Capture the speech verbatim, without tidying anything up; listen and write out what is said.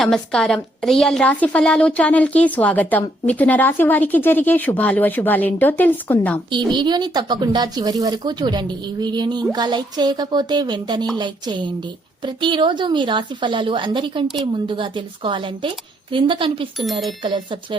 నమస్కారం. రియల్ రాశి ఫలాలు ఛానల్ కి స్వాగతం. మిథున రాశి వారికి జరిగే శుభాలు అశుభాలేంటో తెలుసుకుందాం. ఈ వీడియోని తప్పకుండా చివరి వరకు చూడండి. ఈ వీడియోని ఇంకా లైక్ చేయకపోతే వెంటనే లైక్ చేయండి. ప్రతిరోజు మీ రాశి ఫలాలు అందరికంటే ముందుగా తెలుసుకోవాలంటే క్రింద కనిపిస్తున్న red colour subscribe.